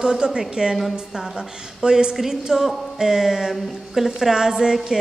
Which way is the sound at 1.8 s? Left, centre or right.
Centre.